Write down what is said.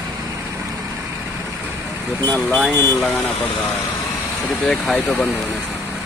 कितना लाइन लगाना पड़ रहा है सिर्फ एक हाईवे बंद होने से।